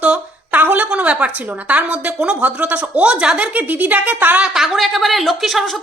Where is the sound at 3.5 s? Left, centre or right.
Right.